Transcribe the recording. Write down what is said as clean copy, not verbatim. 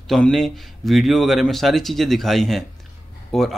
तो हमने वीडियो वगैरह में सारी चीज़ें दिखाई हैं। और।